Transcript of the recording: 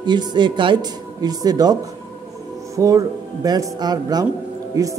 It's a kite, it's a dog, four bats are brown, it's.